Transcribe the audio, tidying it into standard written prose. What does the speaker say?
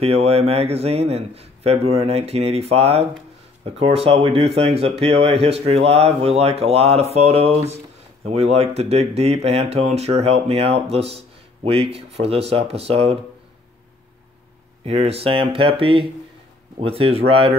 POA magazine in February 1985. Of course, how we do things at POA History Live, we like a lot of photos and we like to dig deep. Antone sure helped me out this week for this episode. Here's Sam Pepe with his rider